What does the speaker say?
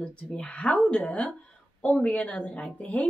Te weerhouden om weer naar het Rijk der Hemelen.